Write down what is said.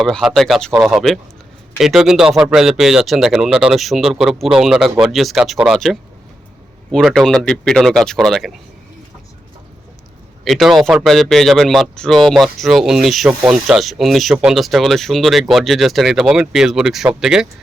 হবে, হাতে কাজ করা হবে। এটাও কিন্তু অফার প্রাইসে পেয়ে যাচ্ছেন। দেখেন ওড়নাটা অনেক সুন্দর করে পুরো ওড়নাটা গর্জিয়াস কাজ করা আছে, পুরোটা ওড়নার ডিপ পিটানো কাজ করা। দেখেন এটারও অফার প্রাইসে পেয়ে যাবেন মাত্র মাত্র 1950। 1950 টাকা হলে সুন্দর এই গর্জিয়াস ড্রেসটা নিতে পারবেন PS boutique shop থেকে।